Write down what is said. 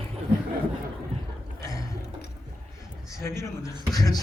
세비를 먼저 주고.